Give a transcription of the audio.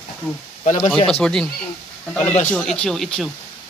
Okay, Palabas yan. Password din. Palabas. Itchu, itchu, itchu.